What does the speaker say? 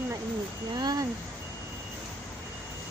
Mainit yan.